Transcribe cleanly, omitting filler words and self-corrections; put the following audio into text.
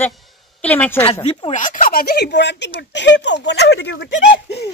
কেলে ইমান চিঞৰিছ? আজি পুৰা খাবা যে শিৱৰাত্ৰি, গোটেই পগলা হৈ থাকিব গোটেই।